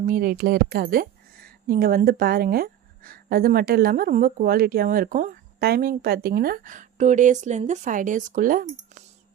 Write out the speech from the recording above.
கம்மி ரேட்டில் இருக்காது. நீங்கள் வந்து பாருங்கள். அது மட்டும் இல்லாமல் ரொம்ப குவாலிட்டியாகவும் இருக்கும். டைமிங் பார்த்தீங்கன்னா 2 டேஸ்லேருந்து 5 டேஸ்க்குள்ளே.